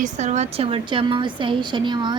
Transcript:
शरुआत छै वटचा अमावस्या ही शनि अमावस्या।